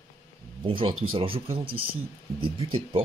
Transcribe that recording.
Bonjour à tous, alors je vous présente ici des butées de porte.